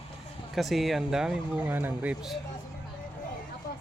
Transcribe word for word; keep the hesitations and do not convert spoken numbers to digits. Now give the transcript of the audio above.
Kasi ang daming bunga ng grapes.